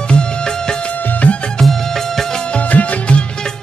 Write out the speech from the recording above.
(no speech)